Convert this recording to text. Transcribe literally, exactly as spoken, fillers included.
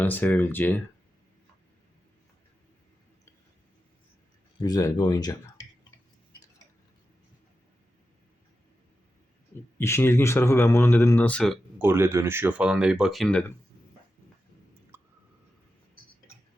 Sevebileceği güzel bir oyuncak. İşin ilginç tarafı, ben bunun dedim nasıl gorile dönüşüyor falan diye bir bakayım dedim.